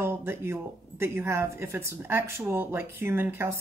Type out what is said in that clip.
That you have, if it's an actual like human calcium.